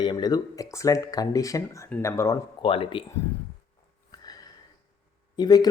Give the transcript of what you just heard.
ఏం లేదు. Excellent condition and number 1 quality. ఈ వెహికల్.